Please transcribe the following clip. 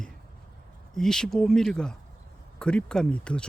25mm가 그립감이 더